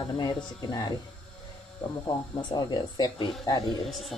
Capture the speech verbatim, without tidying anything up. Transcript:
Damay rosi ginaar yi ba mu xonk, ma sooga seppi daal di rosi.